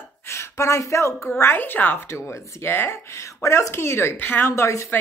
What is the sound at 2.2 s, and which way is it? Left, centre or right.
Speech, left.